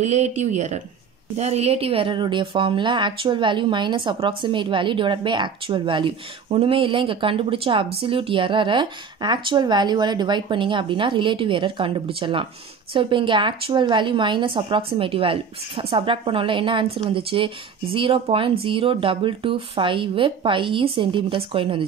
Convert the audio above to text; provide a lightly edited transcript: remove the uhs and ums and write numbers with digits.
Relative error. இதான் relative எரருடைய formula: actual value minus approximate value divide by actual value. ஒன்றுமே இல்லை, இங்கே கண்டுபிடிச்ச அப்சல்யூட் எரரை ஆக்சுவல் வேல்யூவால் டிவைட் பண்ணீங்க அப்படின்னா ரிலேட்டிவ் எரர் கண்டுபிடிச்சிடலாம். ஸோ இப்போ இங்கே actual value minus approximate value subtract பண்ணோம்ல, என்ன ஆன்சர் வந்துச்சு? 0.0225 pi centimeter square வந்துச்சு.